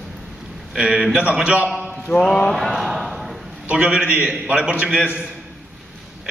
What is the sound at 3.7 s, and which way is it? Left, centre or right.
A man's voice, centre.